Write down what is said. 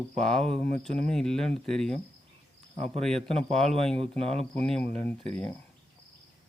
பாவ விமோச்சனமே இல்லைன்னு தெரியும். அப்புறம் எத்தனை பால் வாங்கி ஊற்றினாலும் புண்ணியம் இல்லைன்னு தெரியும்.